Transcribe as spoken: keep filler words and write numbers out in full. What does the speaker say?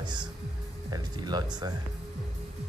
Nice L E D lights there.